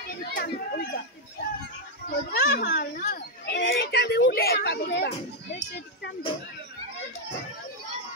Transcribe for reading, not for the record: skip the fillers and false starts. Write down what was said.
উঠে।